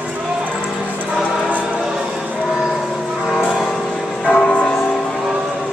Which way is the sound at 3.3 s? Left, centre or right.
Centre.